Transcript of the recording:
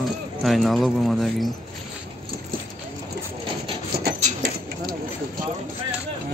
Ай налог омадагим.